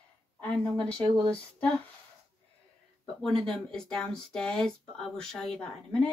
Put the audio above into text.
And I'm going to show you all the stuff, but one of them is downstairs, but I will show you that in a minute.